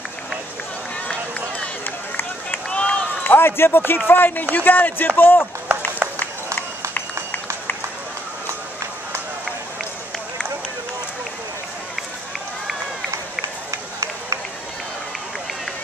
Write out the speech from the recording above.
All right, Dimple, keep fighting it. You got it, Dimple.